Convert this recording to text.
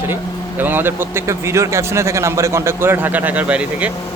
এবং আমাদের প্রত্যেকটা ভিডিওর ক্যাপশনে থাকা নাম্বারে কন্ট্যাক্ট করে ঢাকার বাইরে থেকে।